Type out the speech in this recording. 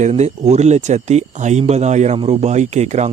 இருந்து 1,50,000 ரூபாய் கேட்குறாங்க.